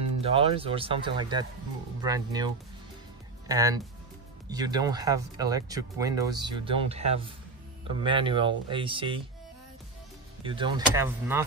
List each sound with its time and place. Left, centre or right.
0.2 s speech: centre
10.4 s speech: centre